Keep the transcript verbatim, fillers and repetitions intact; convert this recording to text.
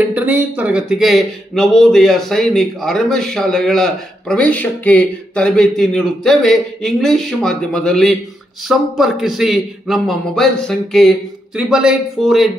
ಎಂಟನೇ ತರಗತಿಗೆ Navodaya, Sainik, R M S ಶಾಲೆಗಳ ಪ್ರವೇಶಕ್ಕೆ ತರಬೇತಿ ನೀಡುತ್ತೇವೆ ಇಂಗ್ಲಿಷ್ ಮಾಧ್ಯಮದಲ್ಲಿ. ಸಂಪರ್ಕಿಸಿ. ನಮ್ಮ ಮೊಬೈಲ್ ಸಂಖ್ಯೆ triple eight four eight.